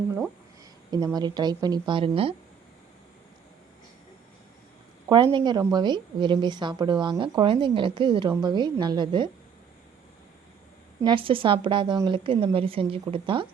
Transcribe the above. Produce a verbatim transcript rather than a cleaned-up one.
நீங்களும் இந்த மாதிரி ட்ரை பண்ணி பாருங்கள். குழந்தைங்க ரொம்பவே விரும்பி சாப்பிடுவாங்க. குழந்தைங்களுக்கு இது ரொம்பவே நல்லது. நட்ஸு சாப்பிடாதவங்களுக்கு இந்த மாதிரி செஞ்சு கொடுத்தா.